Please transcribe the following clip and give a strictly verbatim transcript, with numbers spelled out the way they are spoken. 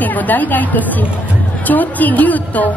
を代々とし、提灯、竜と。